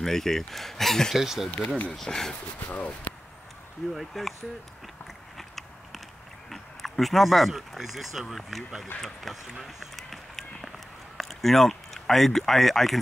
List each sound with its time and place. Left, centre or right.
0.0 s speech: centre
1.1 s speech: centre
1.9 s speech: centre
2.7 s speech: left
3.9 s speech: centre
5.4 s biting: centre
6.5 s speech: centre
9.0 s run: centre
11.1 s speech: centre